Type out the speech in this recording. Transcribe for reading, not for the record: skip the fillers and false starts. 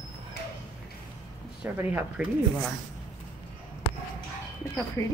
Show everybody how pretty you are. Look how pretty.